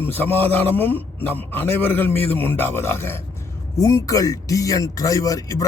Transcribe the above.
சமாதானமும் நம் அனைவர்கள் மீதும் உண்டாவதாக. உங்கள் TN driver.